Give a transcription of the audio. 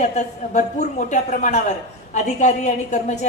आता भरपूर मोठ्या प्रमाणावर अधिकारी आणि कर्मचारी.